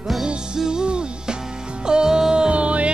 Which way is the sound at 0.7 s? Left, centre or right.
Right.